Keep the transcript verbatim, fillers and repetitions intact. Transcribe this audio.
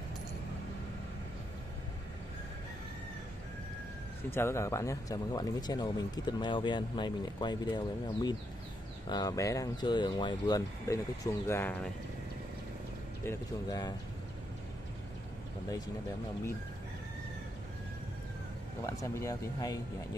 Xin chào tất cả các bạn nhé, chào mừng các bạn đến với channel mình Kitten Mèo vê en. Hôm nay mình lại quay video với mèo Min. À, bé đang chơi ở ngoài vườn. Đây là cái chuồng gà này. Đây là cái chuồng gà. Còn đây chính là bé mèo Min. Các bạn xem video thì hay thì hãy nhớ.